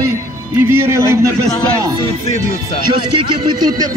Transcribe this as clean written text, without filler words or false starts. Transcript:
І вірили в небеса. Що скільки ми тут не